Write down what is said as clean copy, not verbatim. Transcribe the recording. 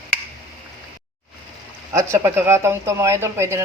At sa pagkakataon ito mga idol, pwede na